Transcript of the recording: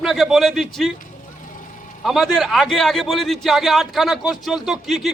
আপনাকে বলে দিচ্ছি, আমাদের আগে আগে বলে দিচ্ছি, আগে 8খানা কোর্স চলতো, কি কি।